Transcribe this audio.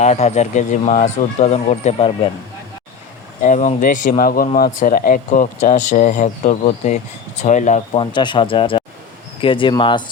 8,000 KG মাছ উৎপাদন করতে পারবেন। এবং দেশি মাগুর মাছের একক চাষে হেক্টর প্রতি 6,50,000 কেজি মাছ।